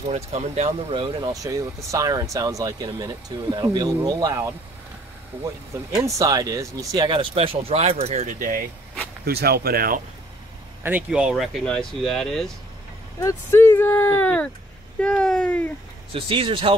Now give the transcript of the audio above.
When it's coming down the road, and I'll show you what the siren sounds like in a minute too, and that'll be a little loud. But what the inside is, and you see I got a special driver here today who's helping out. I think you all recognize who that is. That's Caesar! Yay! So Caesar's helping.